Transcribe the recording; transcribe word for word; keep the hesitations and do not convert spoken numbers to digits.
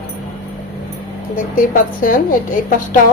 দেখতেই পাচ্ছেন এই পাশটাও।